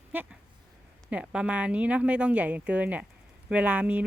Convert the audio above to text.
เนี่ยประมาณนี้เนาะไม่ต้องใหญ่เกินเนี่ย เวลามี